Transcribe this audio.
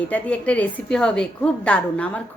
এটা দিয়ে একটা রেসিপি হবে, খুব দারুণ। আমার।